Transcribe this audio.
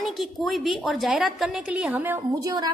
कि कोई भी और जाहिरात करने के लिए हमें, मुझे और।